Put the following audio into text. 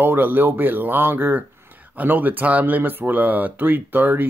A little bit longer. I know the time limits were 3:30.